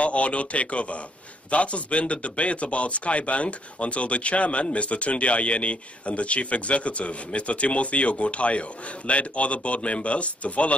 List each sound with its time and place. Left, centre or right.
0.0 s speech: left